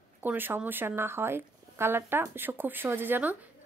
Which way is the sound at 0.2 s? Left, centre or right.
Right.